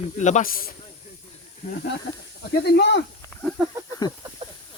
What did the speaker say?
Labas. Akyatin mo!